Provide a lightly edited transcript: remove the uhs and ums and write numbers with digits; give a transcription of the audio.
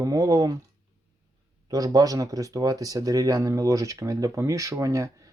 Оловом. Тож бажано користуватися дерев'яними ложечками для помішування.